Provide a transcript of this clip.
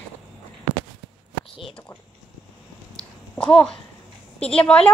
โอเคทุกคน โอ้โห ปิดเรียบร้อยแล้ว